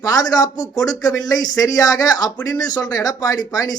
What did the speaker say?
பாதுகாப்பு கொடுக்கவில்லை சரியாக அப்படின்னு சொல்ற எடப்பாடி பழனிசாமி.